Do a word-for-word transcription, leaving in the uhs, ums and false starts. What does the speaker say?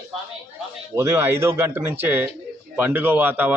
ఉదయం ఐదో గంట నుంచే పండుగ వాతావరణం.